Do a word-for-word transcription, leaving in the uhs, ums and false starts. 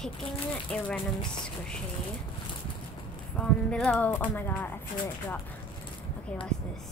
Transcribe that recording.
Picking a random squishy from below. Oh my god, I feel it drop. Okay, what's this?